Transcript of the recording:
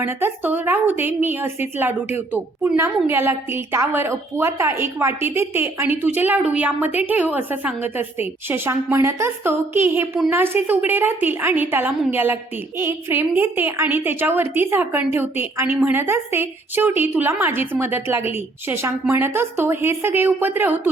म्हणत असतो, राहू दे, मी असेच लाडू ठेवतो, पुन्हा मुंग्या लागतील. त्यावर अप्पू आता एक वाटी देते आणि तुझे लाडू यामध्ये ठेव असं सांगत असते. शशांक म्हणत असतो की हे पुन्हा असेच उघडे राहतील आणि त्याला मुंग्या लागतील. एक फ्रेम घेते आणि त्याच्यावरती झाकण ठेवते आणि म्हणत असते, शेवटी तुला माझीच मदत लागली. शशांक म्हणत असतो, हे सगळे उपद्रव.